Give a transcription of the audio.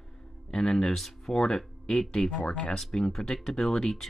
And then there's 4 to 8 day forecast being predictability